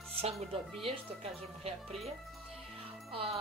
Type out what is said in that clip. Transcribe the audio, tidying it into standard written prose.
Samo da bije, što kaže moja prija. A